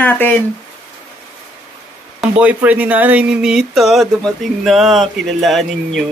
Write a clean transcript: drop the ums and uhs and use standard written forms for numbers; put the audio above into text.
Natin. Ang boyfriend ni Nanay Ninita, dumating na. Kilalanin ninyo.